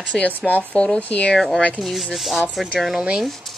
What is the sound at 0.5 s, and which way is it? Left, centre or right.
Speech, left.